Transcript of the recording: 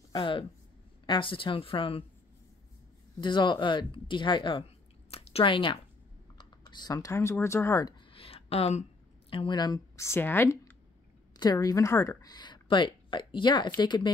acetone from drying out. Sometimes words are hard. And when I'm sad, they're even harder. But yeah, if they could make